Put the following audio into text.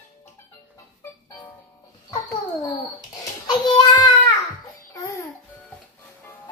아빠. 애기야.